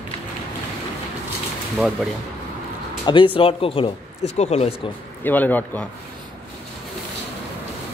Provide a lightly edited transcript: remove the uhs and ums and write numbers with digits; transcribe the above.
बहुत बढ़िया। अभी इस रॉड को खोलो, इसको खोलो, इसको, ये वाले रॉड को, हाँ।